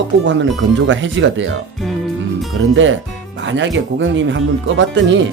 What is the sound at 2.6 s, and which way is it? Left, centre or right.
Speech, right.